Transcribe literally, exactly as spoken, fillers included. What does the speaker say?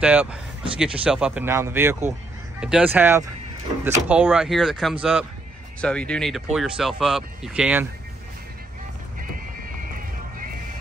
Step, just get yourself up and down the vehicle. It does have this pole right here that comes up, so if you do need to pull yourself up, you can.